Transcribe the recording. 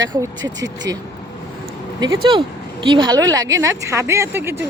দেখো উচ্ছে ছিটছে, দেখেছো কি ভালো লাগে না ছাদে এত কিছু।